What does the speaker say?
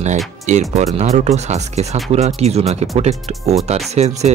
নেয়। এরপর Naruto Sasuke sakura টিজুনাকে protect ও তার সেন্সে।